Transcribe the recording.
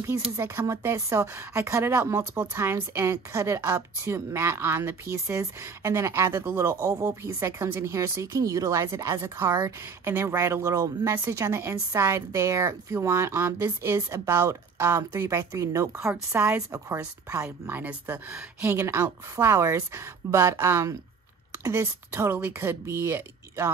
Pieces that come with it. So I cut it out multiple times and cut it up to mat on the pieces, and then I added the little oval piece that comes in here so you can utilize it as a card and then write a little message on the inside there if you want. This is about 3x3 note card size, of course, probably minus the hanging out flowers, but this totally could be